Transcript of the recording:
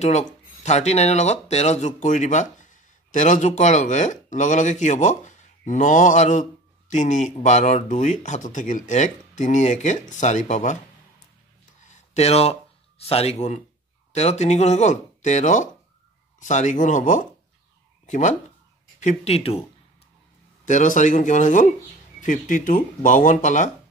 39ৰ লগত 13 যোগ কৰি দিবা। 13 যোগ কৰাৰ লগে লগে কি হ'ব? 9 আৰু 3 12ৰ 2, হাতত থাকিল 1, 3 1 4 পাবা। 13 4 গুণ, 13 3 গুণ হৈ গ'ল। 13 4 গুণ হ'ব কিমান? 52। 13 4 গুণ কিমান হৈ গ'ল? 52, 52 পালা।